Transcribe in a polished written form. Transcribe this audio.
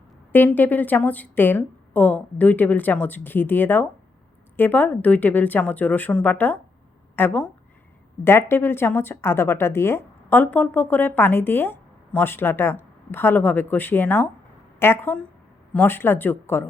3 table চামচ তেল ও 2 table চামচ ঘি দিয়ে দাও। এবার 2 টেবিল চামচ রসুন বাটা এবং 1.5 টেবিল চামচ আদা বাটা দিয়ে অল্প অল্প করে পানি দিয়ে মশলাটা ভালোভাবে কষিয়ে নাও। এখন মশলা যোগ করো।